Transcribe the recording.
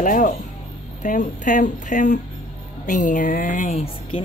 แล้ว แทมแทมแทม นี่ไง skin.